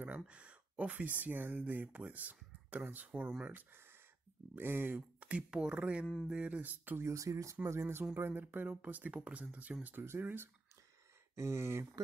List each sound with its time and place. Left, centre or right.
0.0 s speech: right
3.1 s speech: centre
4.6 s speech: right
5.2 s speech: centre; by 7.1 s right
7.1 s speech: right
7.6 s speech: right
10.2 s speech: right
11.3 s speech: right